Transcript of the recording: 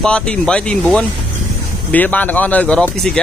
7ទី8ទី9វាបានទាំងអស់នៅ Goro PC.